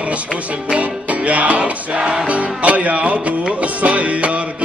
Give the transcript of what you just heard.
رشحوش البط يا عكشة، يا عضو قصير.